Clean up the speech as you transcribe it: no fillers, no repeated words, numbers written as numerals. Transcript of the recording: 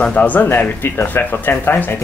1000, then I repeat the effect for 10 times. I think.